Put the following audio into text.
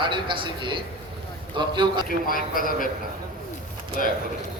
গাড়ির কাছে গিয়ে তখন কেউ কেউ মাইক বাজাবেন না, দয়া করে।